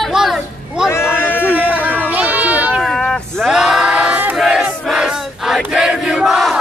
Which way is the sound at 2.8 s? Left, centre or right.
Centre.